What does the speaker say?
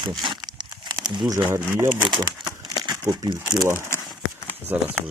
Дуже гарні яблука по пів кіла. Зараз вже.